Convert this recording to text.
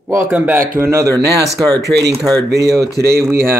Welcome back to another NASCAR trading card video. Today we have